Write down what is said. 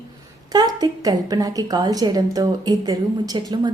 Karthik కల్పనకి call చేయడంతో ఇద్దరు ముచ్చట్లు.